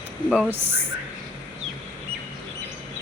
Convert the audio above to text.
બહુ.